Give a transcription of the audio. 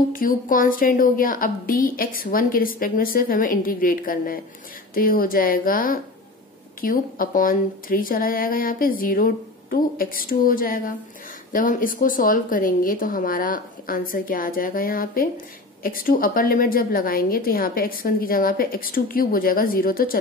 Cube constant हो गया। अब dx1 के रिस्पेक्ट में सिर्फ हमें इंटीग्रेट करना है, तो ये हो जाएगा क्यूब अपॉन 3 चला जाएगा, यहाँ पे 0 टू x2 हो जाएगा। जब हम इसको सॉल्व करेंगे तो हमारा आंसर क्या आ जाएगा, यहाँ पे x2 upper limit जब लगाएंगे तो यहाँ पे x1 की जगह पे x2 cube हो जाएगा, 0 तो चला।